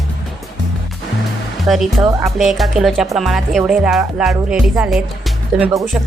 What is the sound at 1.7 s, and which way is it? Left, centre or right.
Speech, centre.